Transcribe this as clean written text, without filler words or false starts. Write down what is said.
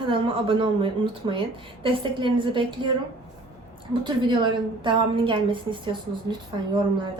Kanalıma abone olmayı unutmayın. Desteklerinizi bekliyorum. Bu tür videoların devamının gelmesini istiyorsunuz, lütfen yorumlarda.